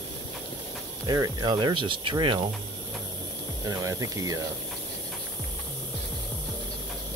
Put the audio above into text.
There, oh, there's his trail. Anyway, I think he.